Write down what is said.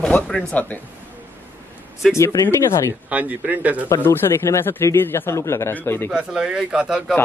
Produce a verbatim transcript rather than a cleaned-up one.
बहुत प्रिंट्स आते हैं। ये प्रिंटिंग है सारी? हाँ जी, प्रिंट है सर, पर दूर से देखने में ऐसा थ्री डी जैसा लुक लग रहा है इसका। ये देखिए, ऐसा लगेगा ये कांथा का।